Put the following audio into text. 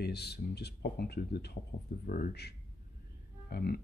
Is just pop onto the top of the verge.